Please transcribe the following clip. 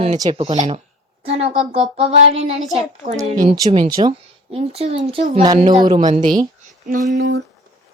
చెప్పుకొనెను. తను ఒక గొప్పవాడినని చెప్పుకొనెను. ఇంచుమించు ఇంచుమించు 400 మంది. 400.